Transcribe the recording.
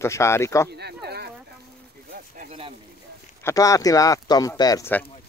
A Sárika. Hát látni láttam, persze.